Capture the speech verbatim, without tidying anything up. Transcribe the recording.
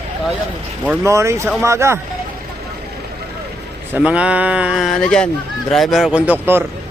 More morning sa umaga. Sa mga ano dyan, driver, conductor.